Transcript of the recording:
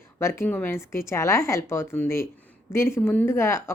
Working ఉమెన్స్కి చాలా help అవుతుంది. దీనికి ముందుగా